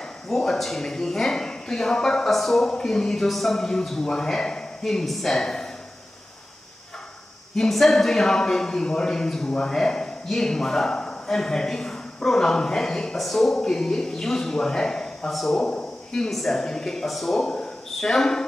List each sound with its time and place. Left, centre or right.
0.3 s a man's voice: centre
7.5 s a man's voice: centre
15.6 s a man's voice: left
16.1 s a man's voice: centre
17.6 s a sound: centre